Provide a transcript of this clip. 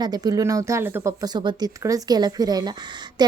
राहते. पिल्लू नव्हता आला, तो पप्पासोबत तिकडंच गेला फिरायला.